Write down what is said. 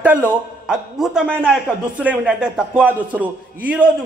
బట్టల్లో అద్భుతమైన యొక్క దుస్తులు ఏమిటంటే తక్కువ దుస్తులు. ఈరోజు.